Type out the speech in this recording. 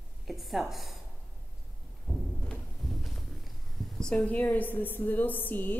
itself. So here is this little seed.